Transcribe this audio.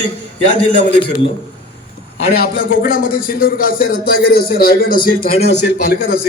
या जिल्ह्यामध्ये फिरलो आणि आपल्या कोकणामध्ये सिंधुदुर्ग असेल, रत्नागिरी असेल, रायगड असेल, ठाणे असेल, पालघर असेल.